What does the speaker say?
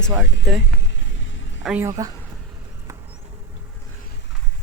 वाटतंय. आणि हो का.